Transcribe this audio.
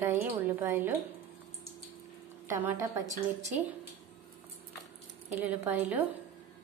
ఉల్లిపాయలు, టమాటా, పచ్చిమిర్చి, ఎల్లుల్లిపాయలు.